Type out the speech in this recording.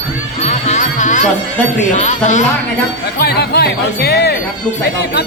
ก็ได้เปรียบสรีระนะครับ ค่อยๆค่อยๆโอเค ครับลูกใส่ ไม่รีบครับ